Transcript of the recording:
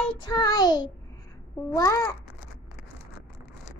ใช่ What?